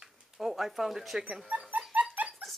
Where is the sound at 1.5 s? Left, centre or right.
Right.